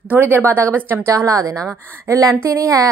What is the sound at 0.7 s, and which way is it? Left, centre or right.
Speech, right.